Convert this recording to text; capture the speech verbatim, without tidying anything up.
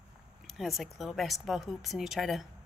It has like little basketball hoops, and you try to